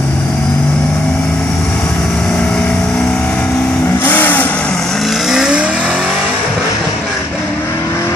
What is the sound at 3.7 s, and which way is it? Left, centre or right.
Vehicle, left.